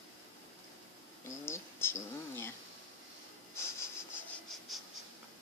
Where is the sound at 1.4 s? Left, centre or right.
Centre.